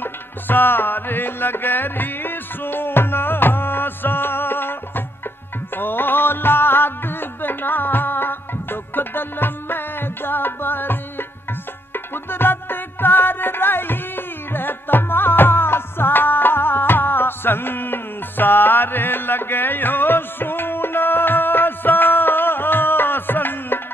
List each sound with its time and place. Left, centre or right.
0.0 s music: left